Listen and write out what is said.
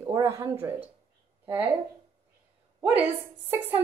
Or 100. Okay? What is 600?